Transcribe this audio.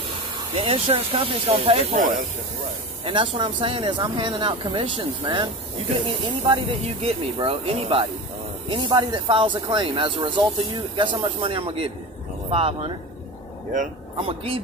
The insurance company's gonna pay for it. Right. And that's what I'm saying is I'm handing out commissions, man. You get me anybody that you get me, bro. Anybody. Anybody that files a claim as a result of you, guess how much money I'm gonna give you? 500. Yeah. I'm gonna give